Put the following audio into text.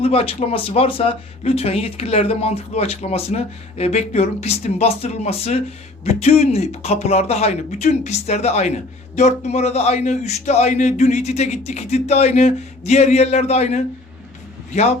Bir açıklaması varsa lütfen yetkililerde mantıklı bir açıklamasını bekliyorum. Pistin bastırılması bütün kapılarda aynı, bütün pistlerde aynı. 4 numarada aynı, 3'te aynı, dün Hitit'e gittik, Hitit'te aynı, diğer yerlerde aynı. Ya.